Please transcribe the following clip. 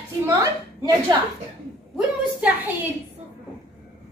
احتمال نجاح. والمستحيل؟